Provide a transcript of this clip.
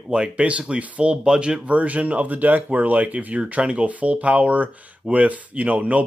like basically full budget version of the deck where like if you're trying to go full power with, you know, no